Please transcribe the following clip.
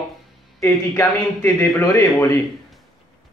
Eticamente deplorevoli.